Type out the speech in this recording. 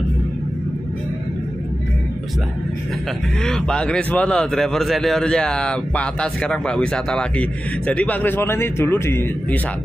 Terus lah. Pak Krismono, driver seniornya Patah, sekarang Pak wisata lagi. Jadi Pak Krismono ini dulu di wisata.